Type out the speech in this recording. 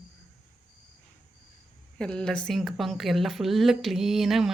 ಎಲ್ಲ ಸಿಂಕ್ ಪಂಕ್ ಎಲ್ಲ ಫುಲ್ ಕ್ಲೀನಾಗಿ.